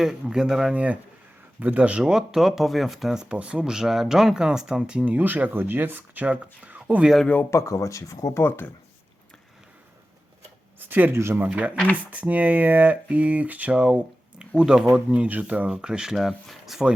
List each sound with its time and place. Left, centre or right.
0.0 s speech: centre
0.7 s speech: right; by 3.2 s centre
3.3 s speech: right
3.6 s speech: centre
5.0 s speech: right
6.7 s a sound: right
7.5 s speech: left
8.4 s speech: left
10.8 s speech: right
11.1 s speech: right
11.5 s speech: right
14.3 s speech: centre
15.7 s speech: centre